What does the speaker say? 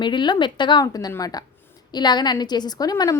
మిడిల్లో మెత్తగా ఉంటుందన్నమాట. ఇలాగనే అన్ని చేసేసుకొని మనం.